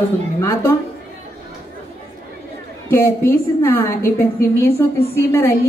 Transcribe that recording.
Των τμήματων. Και επίσης να υπενθυμίσω ότι σήμερα.